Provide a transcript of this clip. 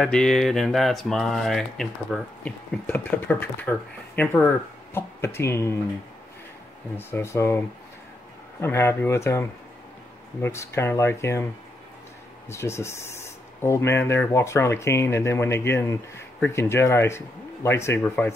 I did, and that's my Emperor Palpatine. And so I'm happy with him. Looks kind of like him. He's just a old man there, walks around with a cane, and then when they get in freaking Jedi lightsaber fights,